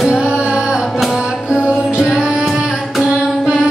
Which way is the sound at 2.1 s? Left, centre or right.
Centre.